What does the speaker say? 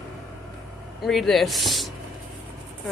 Read this.